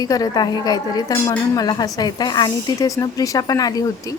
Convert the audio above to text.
करत आहे काहीतरी, तर म्हणून मला हसा येत आहे. आणि तिथेच ना प्रिशा पण आली होती.